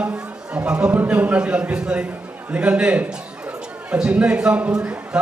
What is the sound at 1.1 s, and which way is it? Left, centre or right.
A man's voice, right.